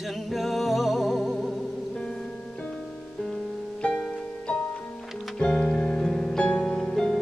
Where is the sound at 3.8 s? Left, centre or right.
Left.